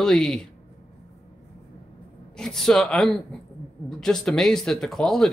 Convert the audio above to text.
Really, I'm just amazed at the quality.